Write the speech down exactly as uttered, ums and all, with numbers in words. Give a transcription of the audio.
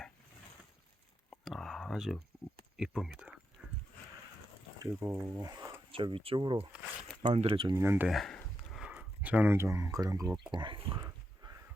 아, 아주 이쁩니다. 그리고 저 위쪽으로 마늘들이 좀 있는데 저는 좀 그런 것 같고.